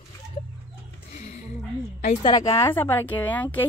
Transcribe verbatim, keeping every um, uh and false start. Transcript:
Ahí está la canasta para que vean qué.